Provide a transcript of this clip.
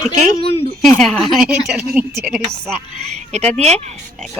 থেকেই মুন্ডু। এটার নিচের হিস্সা, এটা দিয়ে।